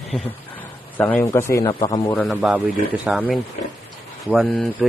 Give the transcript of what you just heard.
Sa ngayon kasi napakamura na baboy dito sa amin. 120.